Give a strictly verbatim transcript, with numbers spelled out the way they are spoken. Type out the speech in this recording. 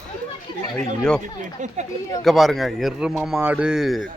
ஐயோ, இங்கே பாருங்க, எரும மாடு.